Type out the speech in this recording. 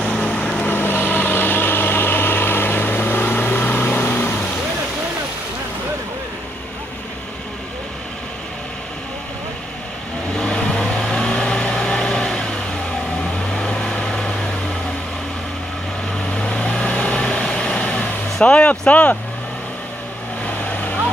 Sağ yap, sağ.